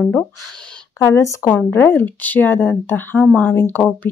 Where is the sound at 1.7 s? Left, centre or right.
Left.